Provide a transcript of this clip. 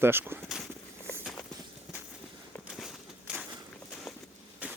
Стежку.